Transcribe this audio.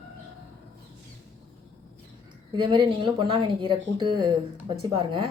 இதேமாரி நீங்களும் பொன்னாங்கண்ணி கீரை கூட்டு வச்சு பாருங்கள்.